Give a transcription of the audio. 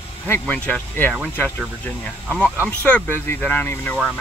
I think Winchester, yeah, Winchester, Virginia. I'm so busy that I don't even know where I'm